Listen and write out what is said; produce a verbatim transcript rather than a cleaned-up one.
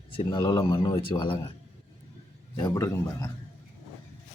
சின்ன அளவில் மண் வச்சு வளங்க. எப்படி இருக்குன்னு பாருங்க.